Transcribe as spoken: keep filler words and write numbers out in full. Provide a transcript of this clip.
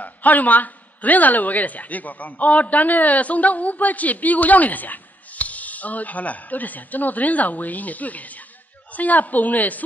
ဟောဒီမှာသတင်းစာလည်းဝယ်ခဲ့တယ်ဆရာ အေးကွာကောင်းတယ် အော်ဒါနဲ့စုံတော့ဦးပတ်ချစ်ပြည်ကိုရောက်နေတယ်ဆရာ။အော် ဟုတ်လား။ ဟုတ်တယ်ဆရာကျွန်တော်သတင်းစာဝယ်ရင်းနဲ့တွေ့ခဲ့တယ်ဆရာ။ဆရာပုံနဲ့။